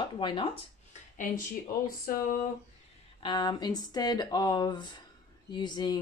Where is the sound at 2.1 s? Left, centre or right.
Left.